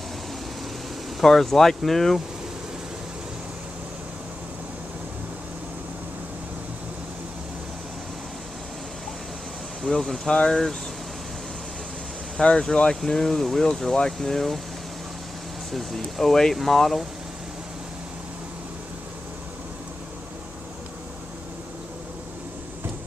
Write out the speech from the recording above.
Car is like new. Wheels and tires. Tires are like new, the wheels are like new. This is the 08 model.